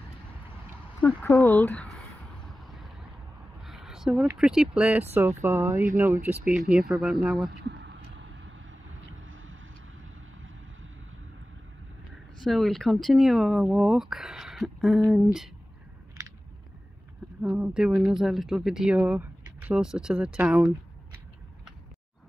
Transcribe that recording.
It's not cold. So what a pretty place so far, even though we've just been here for about an hour. So we'll continue our walk and I'll do another little video closer to the town.